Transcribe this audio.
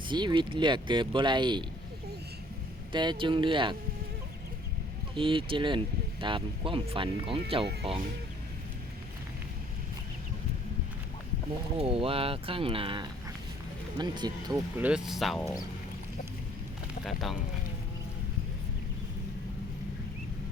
ชีวิตเลือกเกิดบ่ได้ แต่จงเลือก ที่จะเดินตามความฝันของเจ้าของ บ่ฮู้ว่าข้างหน้า มันสิทุกข์หรือเศร้า ก็ต้อง